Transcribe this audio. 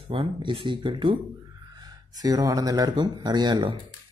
1 is equal to 0 ആണെന്ന് എല്ലാവർക്കും അറിയാമല്ലോ.